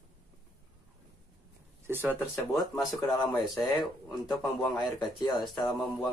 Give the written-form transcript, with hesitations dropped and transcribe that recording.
Siswa tersebut masuk ke dalam WC untuk membuang air kecil. Setelah membuang